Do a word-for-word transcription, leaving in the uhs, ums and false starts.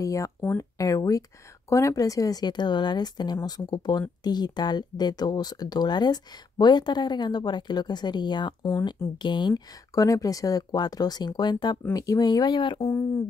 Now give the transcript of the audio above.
Un Airwick con el precio de siete dólares. Tenemos un cupón digital de dos dólares. Voy a estar agregando por aquí lo que sería un Gain con el precio de cuatro cincuenta y me iba a llevar un